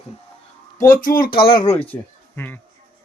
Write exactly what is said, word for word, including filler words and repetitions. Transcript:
প্রচুর কালার রয়েছে। হুম।